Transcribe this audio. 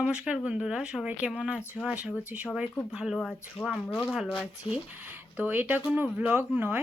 নমস্কার বন্ধুরা, সবাই কেমন আছো? আশা করছি সবাই খুব ভালো আছো, আমরাও ভালো আছি। তো এটা কোনো ভ্লগ নয়।